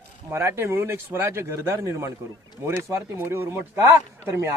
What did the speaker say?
मराठे मिळून एक स्वराज्य घरदार निर्माण करू. मोरे स्वार्थी मोरे उर्मट का तर मी.